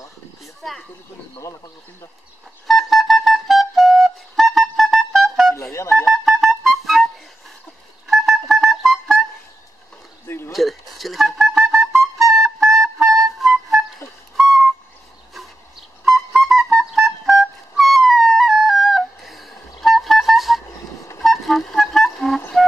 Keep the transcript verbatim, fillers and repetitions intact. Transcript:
Nomás la pago pinta. Y la Diana ya. Chale, chale.